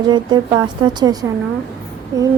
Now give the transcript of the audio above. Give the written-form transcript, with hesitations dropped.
అయితే పాస్తా చేశాను.